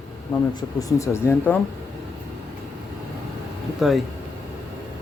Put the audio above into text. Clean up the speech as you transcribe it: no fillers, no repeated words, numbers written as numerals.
Mamy przepustnicę zdjętą. Tutaj.